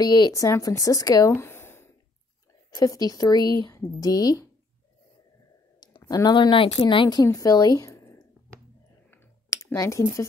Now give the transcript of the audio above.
48 San Francisco, 53D, another 1919 Philly, 1950.